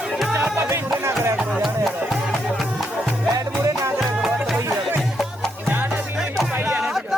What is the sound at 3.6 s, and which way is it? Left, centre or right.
Music, right.